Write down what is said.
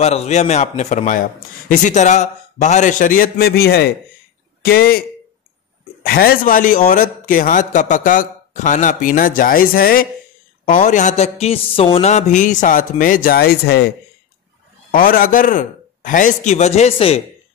रज़विया में आपने फरमाया। इसी तरह बाहर शरीयत में भी है कि हैज़ वाली औरत के हाथ का पका खाना पीना जायज़ है और यहाँ तक कि सोना भी साथ में जायज़ है। और अगर हैज़ की वजह से